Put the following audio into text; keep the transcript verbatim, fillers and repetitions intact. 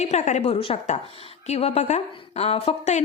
प्रकारे भरू शकता किंवा बघा फक्त.